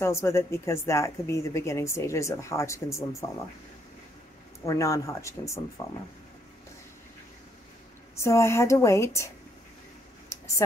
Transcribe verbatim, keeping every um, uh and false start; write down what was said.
Cells with it, because that could be the beginning stages of Hodgkin's lymphoma or non-Hodgkin's lymphoma. So I had to wait.